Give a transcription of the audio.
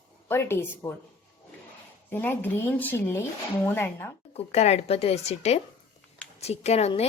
1 teaspoon. പിന്നെ green chilli 3 എണ്ണം. Cooker അടുപ്പത്ത് വെച്ചിട്ട് ചിക്കൻ ഒന്ന്